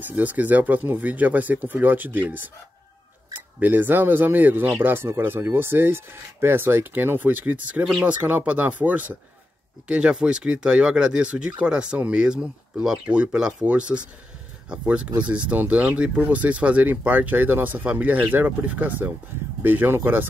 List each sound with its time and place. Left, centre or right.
0.0 s speech: right